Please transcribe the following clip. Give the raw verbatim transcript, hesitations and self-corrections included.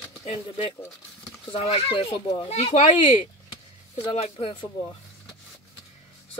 And the back one. Because I like playing football. Be quiet. Because I like playing football.